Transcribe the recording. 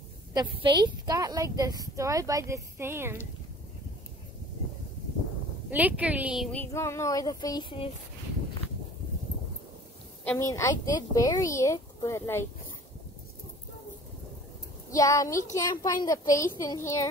The face got like destroyed by the sand. Literally, we don't know where the face is. I mean, I did bury it, but like, yeah, me can't find the face in here.